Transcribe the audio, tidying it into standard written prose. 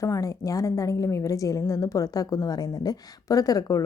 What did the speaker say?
ഞാൻ എന്താണെങ്കിലും ഇവരെ ജയിലിൽ നിന്ന് പുറത്താക്കുമെന്ന് പറയുന്നുണ്ട്. പുറത്തിറക്കുള്ളൂ.